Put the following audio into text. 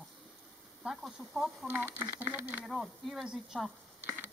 Tako su potpuno istrijebili rod Ivezića.